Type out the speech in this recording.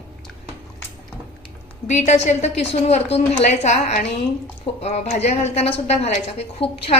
Bit असेल तर किसून वरतून घालायचा आणि भाज्या घालताना सुद्धा घालायचा, की खूप छान.